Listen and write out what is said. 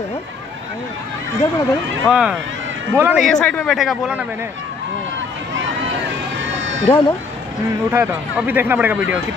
इधर बैठा था ना? हाँ बोला ना ये साइड में बैठेगा, बोला ना मैंने। उठाया ना? उठाया था, अभी देखना पड़ेगा वीडियो।